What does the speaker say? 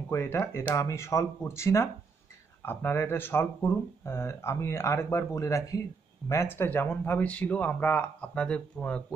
এটা আমি সলভ করছি না, আপনারা এটা সলভ করুন। আমি আরেকবার বলে রাখি, ম্যাথটা যেমনভাবে ছিল আমরা আপনাদের।